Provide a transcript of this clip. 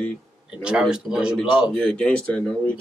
And cherish the ones you love. Yeah, gangster. Don't really.